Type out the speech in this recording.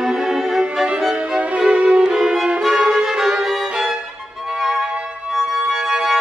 (no speech)